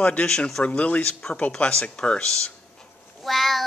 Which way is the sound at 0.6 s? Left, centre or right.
Left.